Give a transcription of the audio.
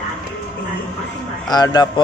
Ada.